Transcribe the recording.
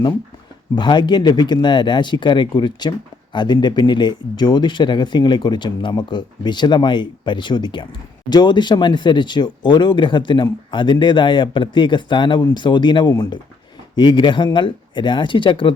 ഭാഗ്യം ലഭിക്കുന്ന രാശിക്കാരെക്കുറിച്ചും അതിന്റെ പിന്നിലെ ജ്യോതിഷ രഹസ്യങ്ങളെക്കുറിച്ചും നമുക്ക് വിശദമായി പരിശോധിക്കാം. ജ്യോതിഷമനുസരിച്ച് ഓരോ ഗ്രഹത്തിനും അതിന്റേതായ പ്രത്യേക സ്ഥാനവും സ്വാധീനവുമുണ്ട്. ഈ ഗ്രഹങ്ങൾ രാശിചക്ര